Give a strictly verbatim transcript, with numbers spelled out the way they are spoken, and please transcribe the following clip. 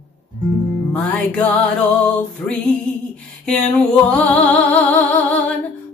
My God, all three in one.